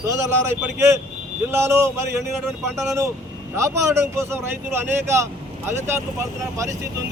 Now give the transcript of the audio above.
సోదరులారా, ఇప్పటికే జిల్లాలో మరి ఎండినటువంటి పంటలను కాపాడడం కోసం రైతులు అనేక అగచాట్లు పడుతున్న పరిస్థితి ఉంది.